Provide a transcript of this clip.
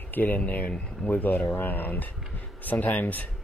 Get in there and wiggle it around. Sometimes